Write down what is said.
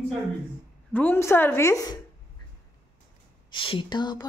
Room service সেটা আবার।